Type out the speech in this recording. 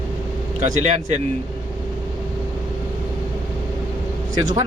ก็สิแล่นเส้นสุพรรณ